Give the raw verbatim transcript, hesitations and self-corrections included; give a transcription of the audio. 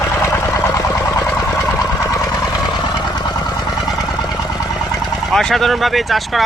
অসাধারণভাবে চাষ করা।